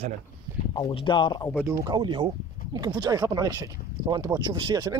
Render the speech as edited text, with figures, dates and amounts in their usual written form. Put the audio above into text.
مثلا، أو جدار أو بدوك أو اللي هو، ممكن فجأة يخطم عليك شيء، سواء تبغى تشوف الشيء عشان.